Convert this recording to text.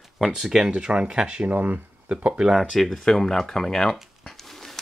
Once again, to try and cash in on the popularity of the film now coming out.